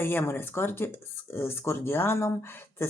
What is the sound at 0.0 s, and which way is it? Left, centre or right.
Speech, left.